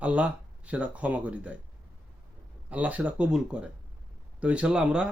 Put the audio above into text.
আল্লাহ সেটা ক্ষমা করে দেয়, আল্লাহ সেটা কবুল করে। তো ইনশাল্লাহ আমরা।